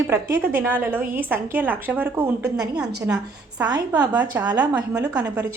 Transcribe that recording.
ప్రత్యేక దినాలలో ఈ సంఖ్య 1,00,000 వరకు ఉంటుందని అంచనా. సాయిబాబా చాలా మహిమలు కనబరిచారు.